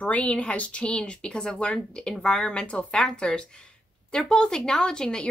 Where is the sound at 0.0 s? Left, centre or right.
Left; by 5.3 s centre.